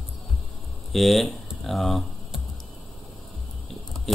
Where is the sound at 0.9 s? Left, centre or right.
Centre.